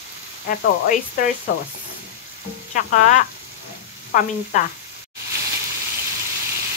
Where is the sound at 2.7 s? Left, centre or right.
Left.